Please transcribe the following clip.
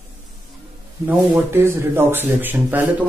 Now what is redox reaction? पहले तो